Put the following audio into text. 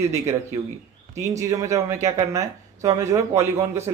दे के रखी होगी। तीन चीज़ों में जब हमें क्या करना है, तो हमें जो है पॉलीगॉन को।